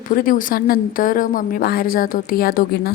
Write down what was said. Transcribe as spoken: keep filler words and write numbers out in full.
भरपूर दिवसांनंतर मम्मी बाहेर जात होती या दोघींना.